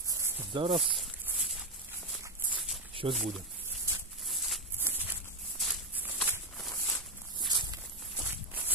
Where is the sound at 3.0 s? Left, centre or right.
Right.